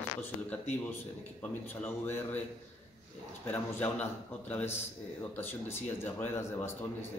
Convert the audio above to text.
Espacios educativos, en equipamientos a la UBR, esperamos ya otra vez dotación de sillas de ruedas, de bastones, de